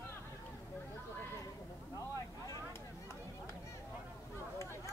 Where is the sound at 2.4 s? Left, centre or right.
Left.